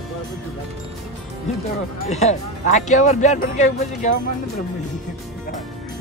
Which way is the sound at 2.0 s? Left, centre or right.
Left.